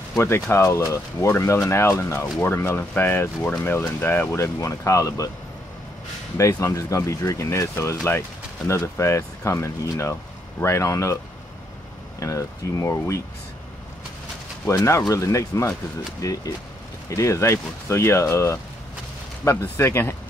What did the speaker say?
What they call a watermelon island, or watermelon fast, watermelon diet, whatever you want to call it. But basically, I'm just going to be drinking this. So it's like another fast is coming, you know, right on up in a few more weeks. Well, not really next month, because it is April. So yeah, about the second